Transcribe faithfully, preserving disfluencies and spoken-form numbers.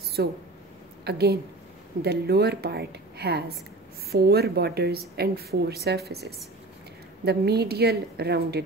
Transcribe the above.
So again, the lower part has four borders and four surfaces. The medial rounded.